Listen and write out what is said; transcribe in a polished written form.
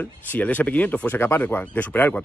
Si el S&P 500 fuese capaz de superar el